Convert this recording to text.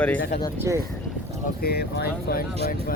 দেখা যাচ্ছে। Okay, fine fine fine.